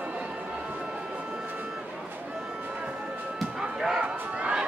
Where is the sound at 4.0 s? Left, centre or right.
Right.